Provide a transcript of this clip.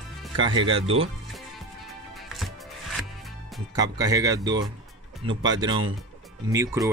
Carregador, um cabo carregador no padrão micro.